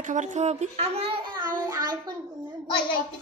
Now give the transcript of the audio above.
খাবার খাওয়াবি? আমার আইফোন।